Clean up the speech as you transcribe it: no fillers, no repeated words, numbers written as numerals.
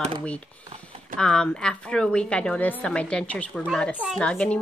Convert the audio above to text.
A week. After a week, I noticed that my dentures were not as snug anymore.